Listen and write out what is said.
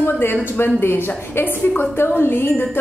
Modelo de bandeja. Esse ficou tão lindo, tão